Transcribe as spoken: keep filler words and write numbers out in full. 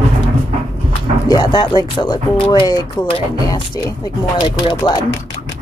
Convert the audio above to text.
Yeah, that makes it look way cooler and nasty. Like more like real blood.